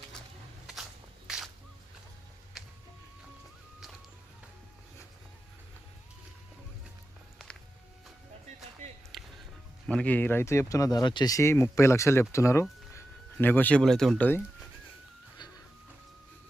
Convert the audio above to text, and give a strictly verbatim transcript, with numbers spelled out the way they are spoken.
మనకి రైతు చెప్తున్న ధర వచ్చేసి ముప్పై లక్షలు చెప్తున్నారు. నెగోషియబుల్ అయితే ఉంటుంది.